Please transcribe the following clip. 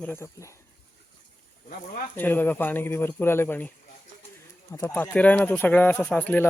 परत आपले. हे बघा, पाणी किती भरपूर आले पाणी. आता पातेरा आहे ना, तो सगळा असा साचलेला.